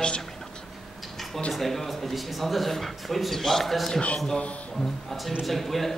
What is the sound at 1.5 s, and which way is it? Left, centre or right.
A man's voice, centre.